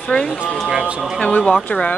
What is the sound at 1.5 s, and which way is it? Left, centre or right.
Speech, left.